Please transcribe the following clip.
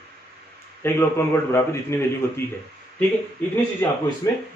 1 electron volt बराबर इतनी value होती है, ठीक है। इतनी चीजें आपको इसमें।